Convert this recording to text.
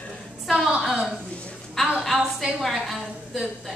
So I'll say where the